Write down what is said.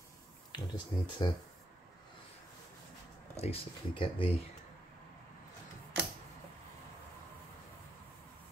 I just need to basically get the